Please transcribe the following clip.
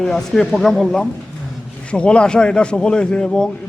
আজকে প্রোগ্রাম করলাম, সকল আশা এটা সফল হয়েছে এবং।